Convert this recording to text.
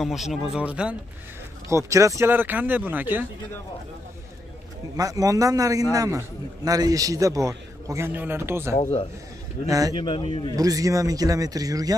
Mashina bozoridan. Xo'p, kraskalari qanday buni, aka? Mondan narigindami? Nari eshikda bor. Qolgan joylari toza. Toza. 120 ming yurgan. 120 ming kilometr yurgan.